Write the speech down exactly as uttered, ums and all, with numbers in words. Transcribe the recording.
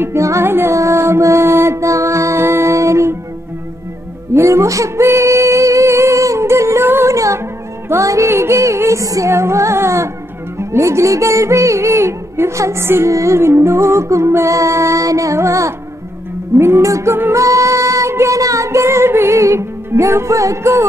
على ما تعاني. يا المحبين دلونا طريق السوا، لأجل قلبي يحصل منكم ما نوى، منكم ما قنع قلبي قرفكم.